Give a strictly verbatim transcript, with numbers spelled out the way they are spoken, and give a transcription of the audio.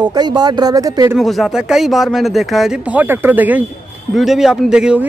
कई बार ड्राइवर के पेट में घुस जाता है, कई बार मैंने देखा है जी, बहुत ट्रैक्टर देखे, वीडियो भी आपने देखी होगी।